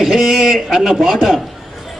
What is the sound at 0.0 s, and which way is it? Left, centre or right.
A man's voice, centre.